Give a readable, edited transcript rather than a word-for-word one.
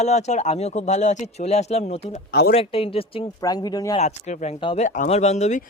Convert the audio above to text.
ভালো আছো আর আমিও খুব ভালো আছি। চলে আসলাম নতুন আবারও একটা interesting prank video নিয়ে। আর আজকের প্র্যাঙ্কটা হবে আমার বান্ধবী।